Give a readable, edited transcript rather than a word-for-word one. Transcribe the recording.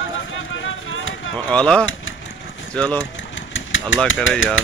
ہاں، آلا؟ چلو، اللہ کرے یار۔